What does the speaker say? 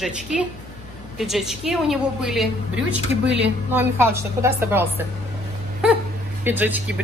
Пиджачки у него были, брючки были. Ну, а Михалыч-то куда собрался? Пиджачки,